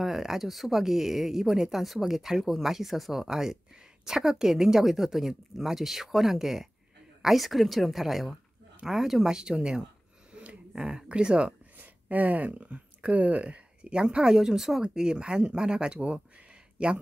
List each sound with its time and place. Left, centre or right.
0.0 s speech: centre
10.3 s a sound: right
10.7 s speech: centre
11.8 s speech: right